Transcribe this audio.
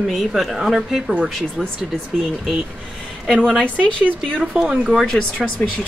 Me, but on her paperwork she's listed as being 8. And when I say she's beautiful and gorgeous, trust me, she